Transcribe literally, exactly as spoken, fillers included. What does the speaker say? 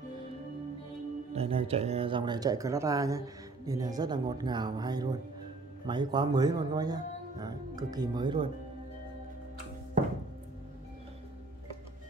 Đây là chạy dòng này chạy Class A nhé, nên là rất là ngọt ngào và hay luôn. Máy quá mới luôn các bác nhé. Đấy, cực kỳ mới luôn.